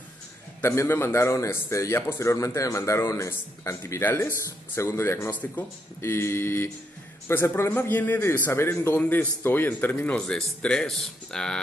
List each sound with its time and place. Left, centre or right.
0.6 s a man's voice: left
4.4 s a man's voice: left
5.3 s a man's voice: centre
5.9 s a man's voice: left
8.9 s a man's voice: left
10.1 s speech: centre